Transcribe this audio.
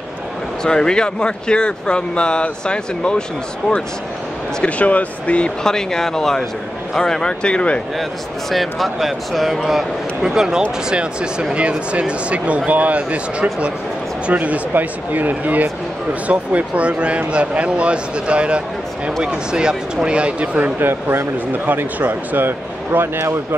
Sorry, we got Mark here from Science in Motion Sports. He's going to show us the putting analyzer. All right, Mark, take it away. Yeah, this is the SAM PuttLab. So we've got an ultrasound system here that sends a signal via this triplet through to this basic unit here. We have a software program that analyzes the data, and we can see up to 28 different parameters in the putting stroke. So right now we've got